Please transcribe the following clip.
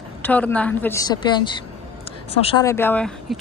Czarne 25. Są szare, białe i